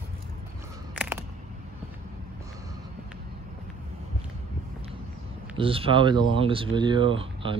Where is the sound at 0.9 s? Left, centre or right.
Centre.